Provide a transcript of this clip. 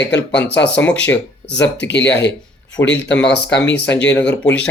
पंचासमक्ष जप्त केली आहे. पुढील तपासकामी संजयनगर पोलीस.